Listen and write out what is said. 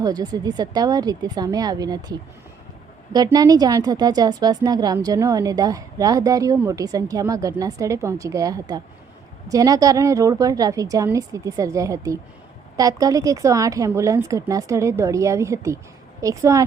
હજુ સુધી સત્તાવાર રીતે સામે આવી નથી. ઘટનાની જાણ થતાં જ આસપાસના ગ્રામજનો અને રાહદારીઓ મોટી સંખ્યામાં ઘટના સ્થળે પહોંચી ગયા હતા, જેના કારણે રોડ પર ટ્રાફિક જામની સ્થિતિ સર્જાઈ હતી. તાત્કાલિક 108 એમ્બ્યુલન્સ ઘટના સ્થળે દોડી આવી હતી. 108.